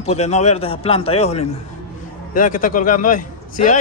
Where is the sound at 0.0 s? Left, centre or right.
Centre.